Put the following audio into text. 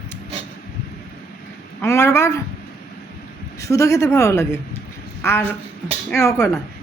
আমার আবার শুধু খেতে ভালো লাগে, আর করে না।